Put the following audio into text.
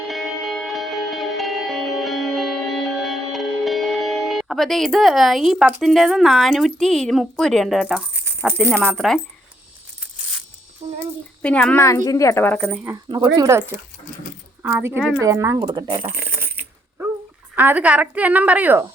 അപ്പോൾ ഇത് ഈ 10-ന്റേത് 430 രൂപയുണ്ട് കേട്ടോ, 10-ന്റെ മാത്രമേ. പിന്നെ അമ്മ 5-ന്റെ ആട്ടോ പറക്കുന്നേ. ആ, എന്നാ കൊച്ചി ഇവിടെ വെച്ചു. ആദ്യം ഇതിട്ട് എണ്ണാൻ കൊടുക്കട്ടെ കേട്ടോ. അത് കറക്റ്റ് എണ്ണം പറയുമോ?